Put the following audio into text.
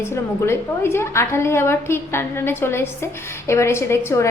মুখগুলো ওই যে আঠালি আবার ঠিক টানে টানে চলে এসছে। এবার এসে দেখছি ওর।